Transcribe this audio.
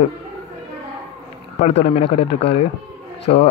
படத்தோட மெனக்கட்டுருக்காரு. ஸோ.